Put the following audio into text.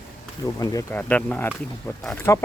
ดูบรรยากาศด้านหน้าที่หุบตาดเข้าไป